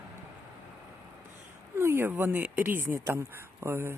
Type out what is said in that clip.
Ну, є вони різні там.